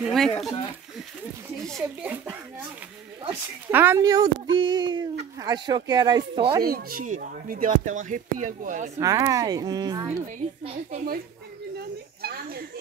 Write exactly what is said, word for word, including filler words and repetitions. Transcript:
Não é que... Gente, é verdade. Ah, meu Deus! Achou que era a história? Gente, me deu até um arrepio agora. Ai, hum. Silêncio, mas foi mais.